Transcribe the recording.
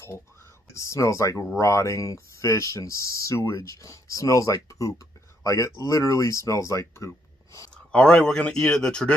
It smells like rotting fish and sewage. It smells like poop. Like, it literally smells like poop. All right, we're gonna eat it the traditional.